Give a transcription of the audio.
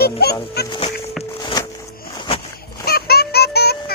निकालते हैं।